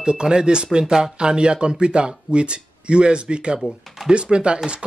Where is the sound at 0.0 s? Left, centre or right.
Right.